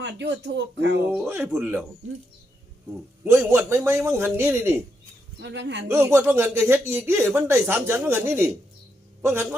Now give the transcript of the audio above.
อด YouTube โอ้ เขา ยพุ่นแล้วงวดใหม่ๆวังหันนี่นี่ มันบางหัน เอองวดวังหันก็เฮ็ดอีกดิมันได้300,000วังหันนี่นี่วังหัน